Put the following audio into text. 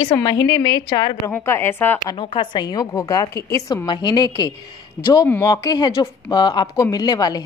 इस महीने में चार ग्रहों का ऐसा अनोखा संयोग होगा कि इस महीने के जो मौके हैं जो आपको मिलने वाले हैं।